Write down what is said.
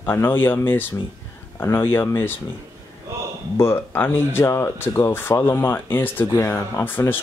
I know y'all miss me. I know y'all miss me. But I need y'all to go follow my Instagram. I'm finna.